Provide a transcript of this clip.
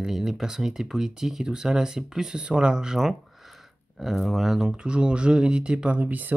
Les personnalités politiques et tout ça. Là, c'est plus sur l'argent. Voilà, donc toujours jeu édité par Ubisoft.